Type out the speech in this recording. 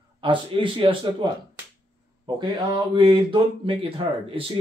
As easy as that one. Okay, we don't make it hard. It's